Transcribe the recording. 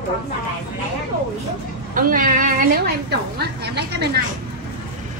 Nếu em trộn á, em lấy cái bên này.